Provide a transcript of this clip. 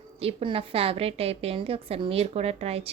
ఇప్పుడు నా ఫేవరెట్ అయిపోయింది. ఒకసారి మీరు కూడా ట్రై.